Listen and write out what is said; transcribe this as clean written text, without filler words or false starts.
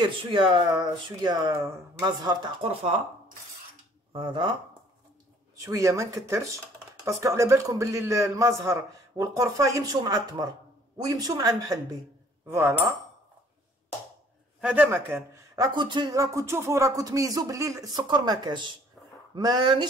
شوية شوية مزهر تاع قرفه، هذا شوية ما نكترش parce que على بالكم باللي المزهر والقرفه يمشوا مع التمر ويمشوا مع المحلبي. Voilà هذا ما كان. راكو تشوفوا، راكو تميزوا باللي السكر ما كاش، مانيش.